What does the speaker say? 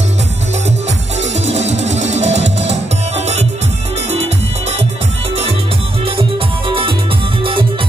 (no speech)